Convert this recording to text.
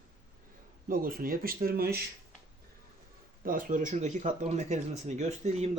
Logosunu yapıştırmış. Daha sonra şuradaki katlama mekanizmasını göstereyim.